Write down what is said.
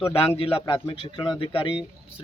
તો ડાંગ જિલ્લા પ્રાથમિક શિક્ષણ અધિકારી.